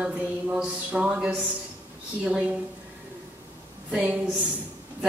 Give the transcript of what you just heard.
Of the most strongest healing things.